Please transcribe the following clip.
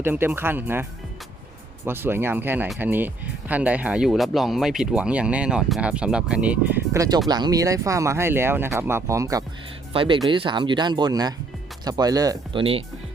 เต็มๆคันนะ ว่าสวยงามแค่ไหนคันนี้ ท่านใดหาอยู่รับรองไม่ผิดหวังอย่างแน่นอนนะครับสำหรับคันนี้กระจกหลังมีไล่ฝ้ามาให้แล้วนะครับ มาพร้อมกับไฟเบรกดวงที่ 3 อยู่ด้านบนนะสปอยเลอร์ตัวนี้